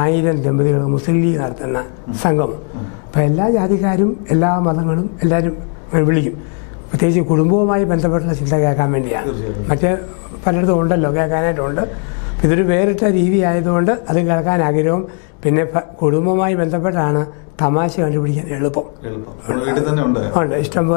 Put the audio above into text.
1000 ദമ്പതികൾ മുസ്ലിം ലീഗ് നടത്തുന്ന സംഗമം. അപ്പോൾ എല്ലാ ജാതിക്കാരും എല്ലാ മതങ്ങളും എല്ലാവരും അങ്ങനെ വിളിക്കും. പ്രത്യേകിച്ച് കുടുംബവുമായി ബന്ധപ്പെട്ടുള്ള ചിന്ത കേൾക്കാൻ വേണ്ടിയാണ്. മറ്റേ പലയിടത്തും ഉണ്ടല്ലോ, കേൾക്കാനായിട്ടുണ്ട്. ഇതൊരു വേറിട്ട രീതി ആയതുകൊണ്ട് അത് കേൾക്കാൻ ആഗ്രഹം. പിന്നെ കുടുംബവുമായി ബന്ധപ്പെട്ടാണ് തമാശ കണ്ടുപിടിക്കാൻ എളുപ്പം. വീട്ടിൽ തന്നെ ഉണ്ട്. ഉണ്ട്, ഇഷ്ടംപോലെ.